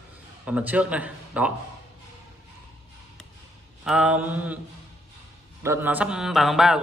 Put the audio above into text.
Và mặt trước này, đó. Đợt nó sắp 8 tháng 3.